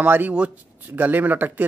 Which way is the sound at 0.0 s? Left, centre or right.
Right.